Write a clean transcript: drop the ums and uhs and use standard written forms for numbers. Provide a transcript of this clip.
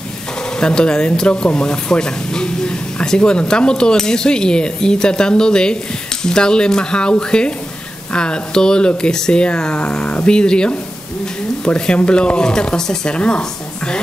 Tanto de adentro como de afuera. Así que bueno, estamos todo en eso y tratando de darle más auge a todo lo que sea vidrio. Por ejemplo, He visto cosas hermosas, ¿eh?